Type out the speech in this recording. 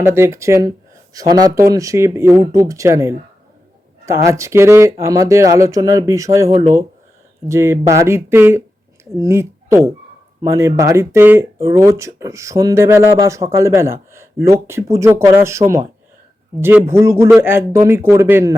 আপনারা দেখছেন সনাতন শিব ইউটিউব চ্যানেল। তা আজকের আমাদের আলোচনার বিষয় হলো যে বাড়িতে নিত্য, মানে বাড়িতে রোজ সন্ধেবেলা বা সকালবেলা লক্ষ্মী পুজো করার সময় যে ভুলগুলো একদমই করবেন না।